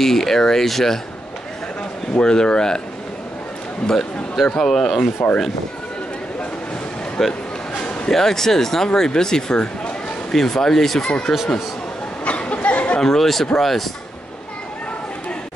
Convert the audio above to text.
AirAsia where they're at, but they're probably on the far end. But yeah, like I said, it's not very busy for being 5 days before Christmas. I'm really surprised.